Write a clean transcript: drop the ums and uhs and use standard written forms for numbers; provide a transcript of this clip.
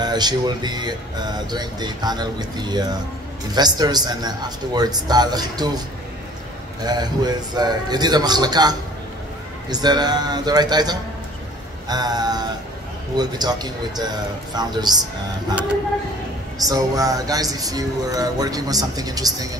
She will be doing the panel with the investors, and afterwards Tal Achituv, who is ידיד המחלקה, is that the right title? Who will be talking with the founders panel. So guys, if you are working on something interesting and